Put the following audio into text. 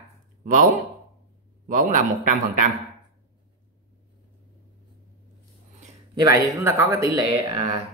vốn là 100%. Như vậy thì chúng ta có cái tỷ lệ.